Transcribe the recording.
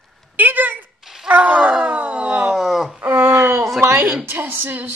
Eject! Oh, my intestines.